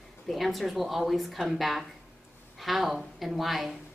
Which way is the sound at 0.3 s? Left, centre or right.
Centre.